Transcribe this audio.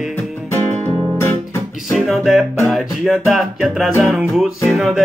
Que se não der pra adiantar, que atrasar não vou, se não der.